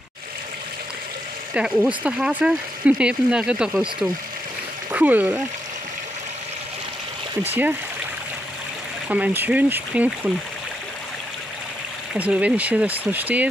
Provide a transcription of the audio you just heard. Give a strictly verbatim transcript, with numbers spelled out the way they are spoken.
Der Osterhase neben der Ritterrüstung. Cool, oder? Und hier haben wir einen schönen Springbrunnen. Also wenn ich hier das so stehe,